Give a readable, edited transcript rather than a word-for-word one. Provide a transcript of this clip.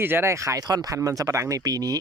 ที่จะได้ขายท่อนพันธุ์มันสำปะหลังในปีนี้